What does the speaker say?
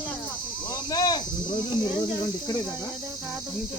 2 రోజులు 3 రోజులు రండి, ఇక్కడే కదా.